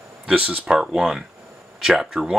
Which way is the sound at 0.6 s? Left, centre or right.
Centre.